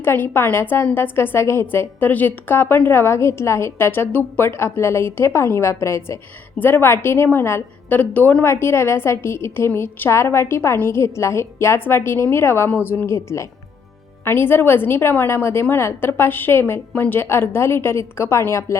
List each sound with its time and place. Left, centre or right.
0.0 s a woman's voice: left
6.6 s a woman's voice: left
7.9 s a woman's voice: left
13.1 s a woman's voice: left
14.3 s a woman's voice: left